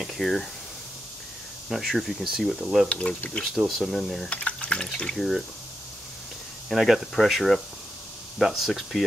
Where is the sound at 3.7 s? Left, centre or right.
Centre.